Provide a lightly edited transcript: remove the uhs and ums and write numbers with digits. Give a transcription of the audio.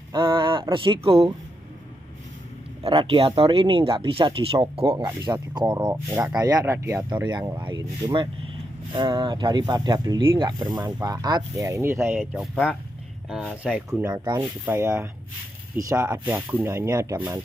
Resiko radiator ini nggak bisa disogok, nggak bisa dikorok, nggak kayak radiator yang lain. Cuma daripada beli nggak bermanfaat, ya ini saya coba, saya gunakan supaya bisa ada gunanya, ada manfaatnya.